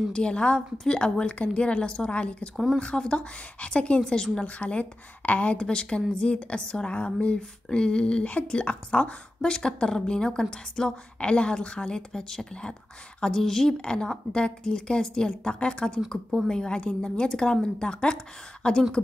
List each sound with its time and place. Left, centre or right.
0.1 s a woman's voice: centre
2.5 s speech: centre
2.8 s a woman's voice: centre
4.6 s a woman's voice: left; by 13.7 s centre
13.7 s a woman's voice: centre